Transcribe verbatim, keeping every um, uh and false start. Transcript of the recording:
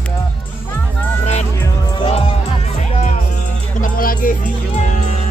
Keren. Ketemu lagi.